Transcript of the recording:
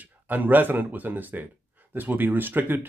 and resident within the state. This will be restricted.